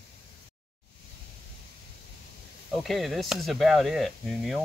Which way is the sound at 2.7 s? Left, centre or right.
Centre.